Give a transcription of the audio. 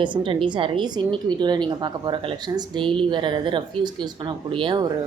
SM Trendy Sarees. இன்றைக்கி வீடியோவில் நீங்கள் பார்க்க போகிற கலெக்ஷன்ஸ் டெய்லி வேறு, அதாவது ரஃப் யூஸ்க்கு யூஸ் பண்ணக்கூடிய ஒரு.